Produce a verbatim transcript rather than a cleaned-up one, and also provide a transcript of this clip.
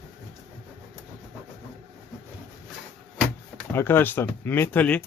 Arkadaşlar, metali.